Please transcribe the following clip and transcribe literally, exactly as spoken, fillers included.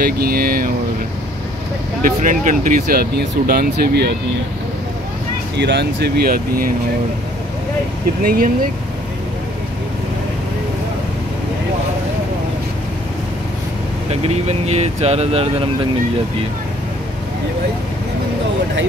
की हैं और डिफरेंट कंट्री से आती हैं, सूडान से भी आती हैं, ईरान से भी आती हैं। और कितने की हमने तकरीबन ये चार हज़ार दरम तक मिल जाती है। ये भाई कितने का होगा? ढाई।